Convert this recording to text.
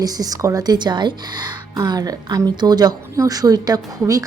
Dialysis করাতে যায়। আর আমি তো যখনই ওর শরীরটা খুবই